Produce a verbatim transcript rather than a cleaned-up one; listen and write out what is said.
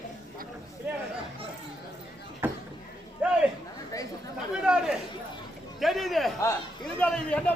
ஏய், தமிழ்நாடு தெரியுது. இருந்தாலும் இது என்ன?